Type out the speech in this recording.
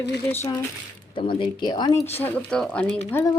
ভিডিওর সঙ্গে তোমাদেরকে অনেক স্বাগত, অনেক ভালো।